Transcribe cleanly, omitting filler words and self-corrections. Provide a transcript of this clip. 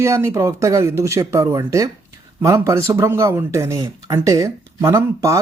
విషయాన్ని ప్రవక్త గారు ఎందుకు చెప్పారు అంటే, మనం పరిశుభ్రంగా ఉంటేనే, అంటే మనం